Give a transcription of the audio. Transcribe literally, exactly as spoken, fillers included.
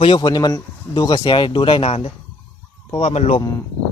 พายุฝนนี่มันดูกระแสดูได้นานเด้ เพราะว่ามันลม